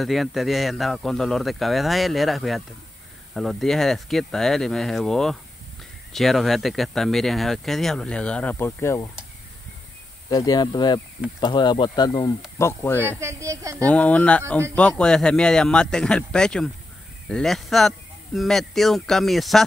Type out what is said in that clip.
El siguiente día ya andaba con dolor de cabeza, él era, fíjate. A los días se desquita él y me dije, vos, chero, fíjate que esta Miriam, ¿qué diablo le agarra? ¿Por qué vos? El día me pasó botando un poco de un poco de semilla de amate en el pecho. Le ha metido un camisazo.